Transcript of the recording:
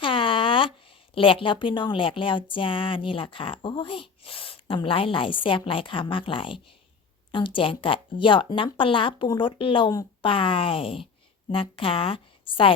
คะ แหลกแล้วพี่น้องแหลกแล้วจ้านี่แหละค่ะ โอ้ย น้ำลายไหลแซ่บไหลค่ะมากไหล น้องแจงกะเหยาะน้ำปลาร้าปรุงรสลงไป นะคะ ใส่